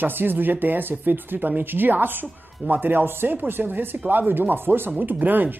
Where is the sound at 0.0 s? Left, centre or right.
Right.